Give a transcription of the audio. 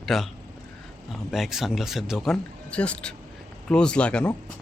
একটা ব্যাগ সানগ্লাসের দোকান, just close লাগানো।